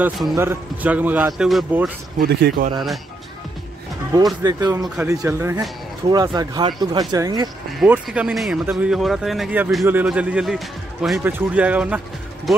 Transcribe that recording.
सुंदर जगमगाते हुए बोट्स, वो देखिए एक और आ रहा है। बोट्स देखते हुए हम लोग खाली चल रहे हैं, थोड़ा सा घाट टू घाट जाएंगे। बोट्स की कमी नहीं है, मतलब ये हो रहा था ना कि आप वीडियो ले लो जल्दी जल्दी, वहीं पे छूट जाएगा वरना।